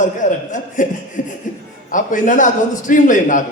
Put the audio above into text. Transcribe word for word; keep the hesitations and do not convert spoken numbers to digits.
இருக்காரு. அப்போ என்னன்னா அது வந்து ஸ்ட்ரீம் லைன் ஆகுது.